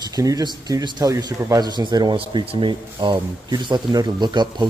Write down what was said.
Can you just tell your supervisor, since they don't want to speak to me, can you just let them know to look up post